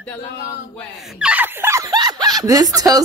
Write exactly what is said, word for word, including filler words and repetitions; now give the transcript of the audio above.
The long way. This toast.